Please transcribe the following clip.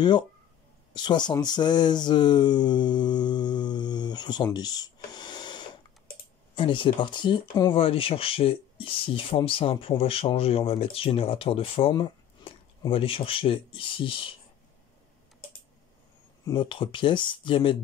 76, 70. Allez, c'est parti. On va aller chercher ici forme simple, on va changer, on va mettre générateur de forme. On va aller chercher ici notre pièce, diamètre.